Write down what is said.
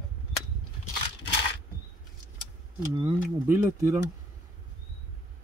O bilhete.